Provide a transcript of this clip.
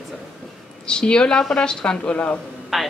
Skiurlaub oder Strandurlaub? Beides.